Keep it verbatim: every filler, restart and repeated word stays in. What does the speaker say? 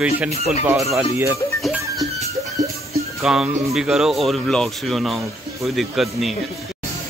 Full power वाली है, काम भी करो और व्लॉग्स भी बनाओ, कोई दिक्कत नहीं है।